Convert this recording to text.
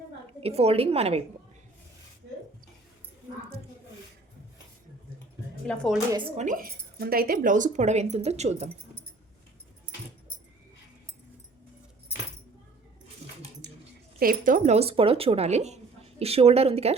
ఈ ఫోల్డింగ్ మన వైపు ఇలా ఫోల్డ్ చేసుకొని ముందైతే బ్లౌజ్ పొడవు ఎంత ఉందో చూద్దాం. టేప్తో బ్లౌజ్ పొడవు చూడాలి. ఈ షోల్డర్ ఉంది కదా,